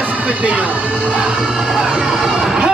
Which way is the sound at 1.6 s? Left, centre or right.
Centre.